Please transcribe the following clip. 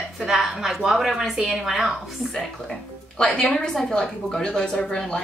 For that, I'm like, why would I want to see anyone else? Exactly. Like, the only reason I feel like people go to those over in like